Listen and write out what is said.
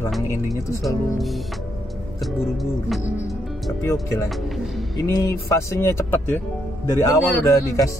Endingnya tuh selalu terburu-buru. Tapi oke lah. Ini fasenya cepat ya. Dari awal udah dikasih.